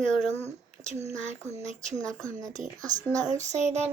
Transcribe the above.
Bilmiyorum kimler korona, kimler korona değil. Aslında ölü sayılarını.